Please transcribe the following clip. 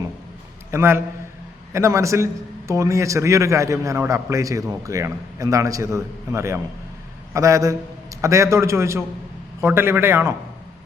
എന്നാൽ എന്റെ മനസ്സിൽ തോന്നിയ ചെറിയൊരു കാര്യം ഞാൻ അവിടെ അപ്ലൈ ചെയ്ത് നോക്കുകയാണ്. എന്താണ് ചെയ്തത് എന്നറിയാമോ? അതായത് അദ്ദേഹത്തോട് ചോദിച്ചു, ഹോട്ടൽ ഇവിടെയാണോ?